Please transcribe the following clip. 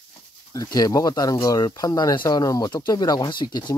이렇게 먹었다는 걸 판단해서는 뭐 쪽제비라고 할 수 있겠지만.